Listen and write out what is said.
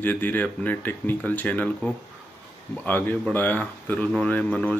धीरे धीरे अपने टेक्निकल चैनल को आगे बढ़ाया। फिर उन्होंने मनोज।